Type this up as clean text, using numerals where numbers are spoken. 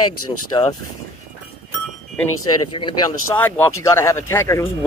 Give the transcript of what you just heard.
And stuff. And he said, if you're going to be on the sidewalk, you got to have a tag. He goes,